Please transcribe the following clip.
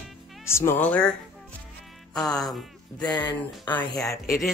Smaller than I had. It